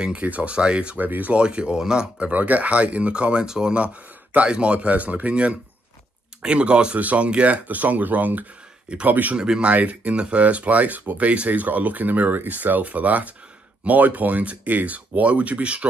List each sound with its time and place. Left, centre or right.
0.0 s speech: right
0.9 s speech: right
1.3 s speech: right
2.1 s speech: right
9.4 s speech: centre
9.7 s speech: right